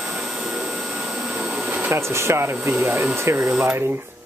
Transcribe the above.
That's a shot of the interior lighting.